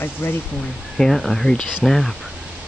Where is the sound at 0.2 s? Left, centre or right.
Left.